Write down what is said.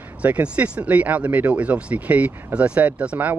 So consistently out the middle is obviously key. As I said, doesn't matter.